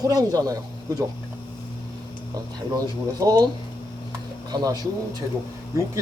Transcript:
소량이잖아요. 그죠? 자, 이런 식으로 해서 가나슈 제조. 윤기.